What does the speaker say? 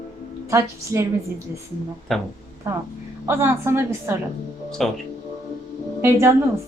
Takipçilerimiz izlesinler. Tamam. Tamam. O zaman sana bir soru. Sor. Heyecanlı mısın?